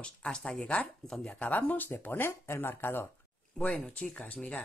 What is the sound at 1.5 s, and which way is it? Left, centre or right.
Speech, left.